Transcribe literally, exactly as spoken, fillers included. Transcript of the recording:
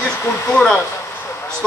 Κουλτούρας.